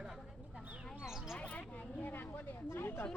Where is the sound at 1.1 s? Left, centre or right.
Centre.